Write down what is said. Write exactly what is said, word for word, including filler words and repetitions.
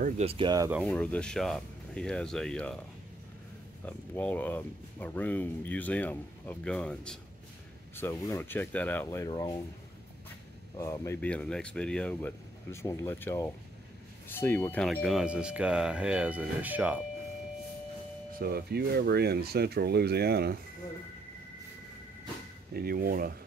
Heard this guy, the owner of this shop, he has a, uh, a wall, um, a room museum of guns. So we're gonna check that out later on, uh, maybe in the next video, but I just wanted to let y'all see what kind of guns this guy has in his shop. So if you ever in central Louisiana and you wanna